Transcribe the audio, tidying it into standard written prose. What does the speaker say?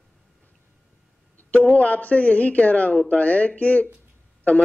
तो वो आपसे यही कह रहा होता है कि।